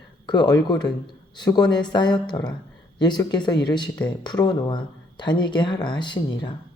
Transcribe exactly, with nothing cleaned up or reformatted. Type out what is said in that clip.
그 얼굴은 수건에 싸였더라. 예수께서 이르시되 풀어놓아 다니게 하라 하시니라.